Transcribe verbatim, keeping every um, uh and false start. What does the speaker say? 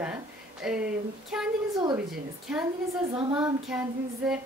Kendiniz olabileceğiniz, kendinize zaman, kendinize